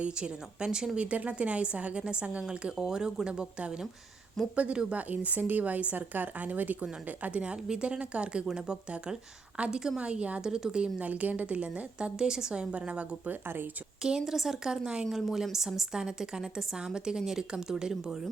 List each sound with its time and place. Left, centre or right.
0.0 s a woman's voice: centre
0.9 s a woman's voice: right
4.5 s a woman's voice: right
10.4 s a woman's voice: centre
11.0 s a woman's voice: right; by 12.6 s centre
12.7 s a woman's voice: right
14.0 s a woman's voice: centre